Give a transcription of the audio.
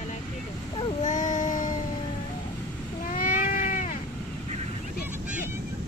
Lagi tuh.